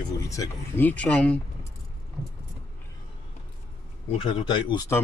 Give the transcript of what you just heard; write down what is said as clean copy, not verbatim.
W ulicę Górniczą. Muszę tutaj ustąpić.